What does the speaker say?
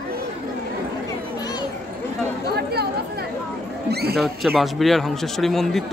এটা হচ্ছে বাঁশবেড়িয়ার হংসেশ্বরী মন্দির।